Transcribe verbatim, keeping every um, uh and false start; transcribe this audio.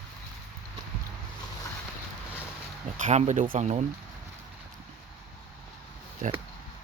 เดี๋ยวข้ามไปดูฝั่งนู้น จะ